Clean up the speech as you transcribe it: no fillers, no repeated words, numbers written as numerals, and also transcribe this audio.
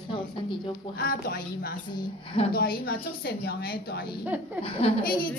时候身体就不好。啊，大姨嘛是，大姨嘛足善良的大姨。伊。